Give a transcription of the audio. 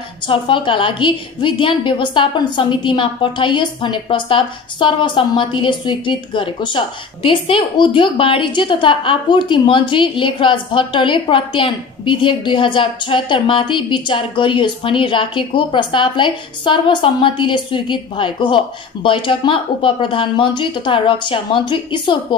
छलफलका लागि विधान व्यवस्थापन समितिमा पठाइयोस् भन्ने प्रस्ताव सर्वसम्मतिले स्वीकृत गरेको छ। त्यस्तै उद्योग वाणिज्य तथा आपूर्ति मन्त्री लेखराज भट्टले प्रत्यायन विधेयक 2076 माथि विचार गरियोस् भनी राखेको प्रस्तावलाई सर्वसम्मतिले स्वीकृत भएको हो। बैठकमा उप प्रधानमन्त्री तथा रक्षा मन्त्री ईश्वर।